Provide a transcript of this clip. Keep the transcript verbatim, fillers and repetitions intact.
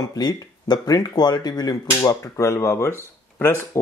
Complete. The print quality will improve after twelve hours. Press